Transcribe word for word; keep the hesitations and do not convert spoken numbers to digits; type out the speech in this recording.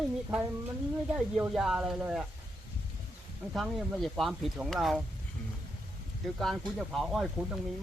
ไม่มีใครมันไม่ได้เยียวยาอะไรเลยอ่ะ ทั้งทั้งนี้ไม่ใช่ความผิดของเรา คือการคุณจะเผาอ้อยคุณต้องมี